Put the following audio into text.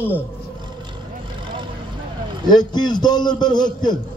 200 dollar bir ho'kiz.